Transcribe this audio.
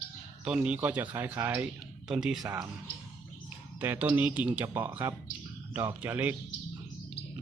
ต้นนี้ก็จะคล้ายๆต้นที่3แต่ต้นนี้กิ่งจะเปาะครับ ดอกจะเล็ก